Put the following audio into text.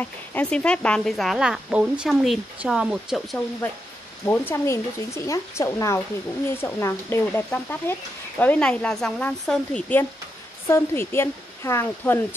Em xin phép bán với giá là 400.000 cho một chậu trâu như vậy. 400.000 cô chú anh chị nhé. Chậu nào thì cũng như chậu nào, đều đẹp tăm tắp hết. Và bên này là dòng lan sơn thủy tiên. Sơn thủy tiên hàng thuần.